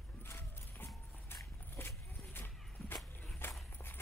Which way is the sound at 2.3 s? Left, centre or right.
Left.